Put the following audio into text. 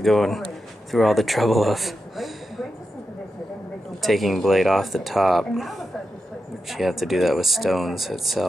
Going through all the trouble of taking blade off the top, which you have to do that with stones itself.